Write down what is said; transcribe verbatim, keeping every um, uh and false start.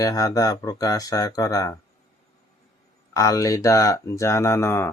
হাদা প্রকাশ করা। আলিদা জানানো।